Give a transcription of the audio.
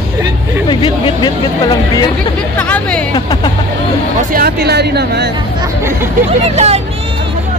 May bit, bit, bit, bit palang beer. Bit-bit pa kami. O si Ate Lani naman. Ano, Lani?